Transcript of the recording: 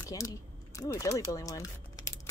Candy. Ooh, a Jelly Belly one.